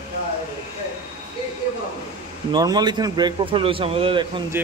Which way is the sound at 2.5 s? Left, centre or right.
Centre.